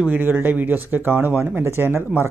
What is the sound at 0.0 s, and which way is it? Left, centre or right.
Speech, right.